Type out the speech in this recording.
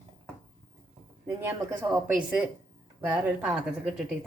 ഇത് നമുക്ക് സോപ്പൈസ് വേറൊരു പാത്രത്തിൽ ഇട്ടിട്ട്.